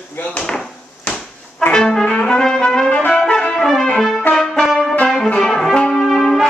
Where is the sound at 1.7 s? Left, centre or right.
Centre.